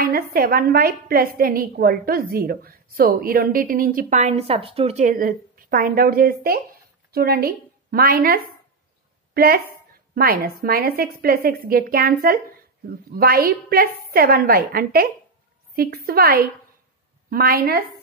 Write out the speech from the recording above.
Minus 7y plus 10 equal to 0. So ఈ రెండింటి నుంచి point substitute find out చేస్తే చూడండి, minus plus minus, minus x plus x get cancel, y plus 7y అంటే 6y minus.